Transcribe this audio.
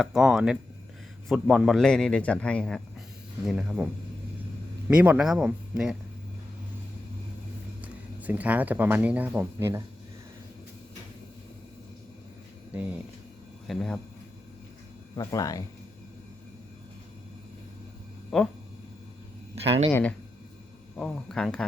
ตะกร้อเน็ต ฟุตบอลบอลเล่นี่เดี๋ยวจัดให้ฮะ นี่นะครับผม มีหมดนะครับผมเนี่ย สินค้าก็จะประมาณนี้นะครับผมนี่นะ นี่ เห็นไหมครับ หลากหลาย โอ้ ค้างได้ไงเนี่ย โอ้ค้างค้าง